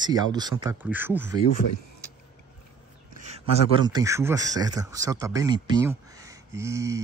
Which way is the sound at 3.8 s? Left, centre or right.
Centre.